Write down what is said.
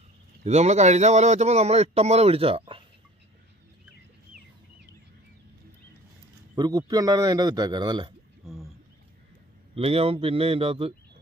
ഇത് നമ്മൾ കഴിഞ്ഞ പോലെ വെച്ചപ്പോൾ നമ്മളെ ഇഷ്ടം പോലെ പിടിച്ചാ. ഒരു കുപ്പി ഉണ്ടായിരുന്ന അതിന്റെ അകത്ത് ഇട്ടേക്കായിരുന്നല്ലേ? ഇല്ലെങ്കിൽ അവൻ പിന്നെ ഇതിന്റെ അകത്ത്.